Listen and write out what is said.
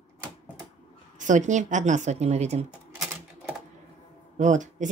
Сотни, одна сотня мы видим. Вот.